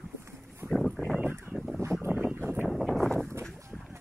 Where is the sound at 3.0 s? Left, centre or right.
Centre.